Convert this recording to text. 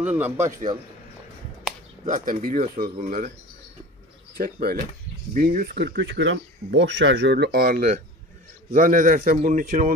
Ağırlığından başlayalım. Zaten biliyorsunuz bunları. Çek böyle. 1143 gram boş şarjörlü ağırlığı. Zannedersem bunun içine